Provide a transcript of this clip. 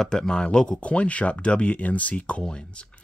Up at my local coin shop, WNC Coins.